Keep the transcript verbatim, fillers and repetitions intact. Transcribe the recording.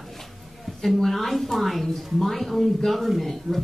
And when I find my own government